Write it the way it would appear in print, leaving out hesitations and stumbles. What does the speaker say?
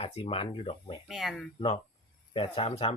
อาจสิหมานอยู่ดอกแม่ แม่น เนาะ 833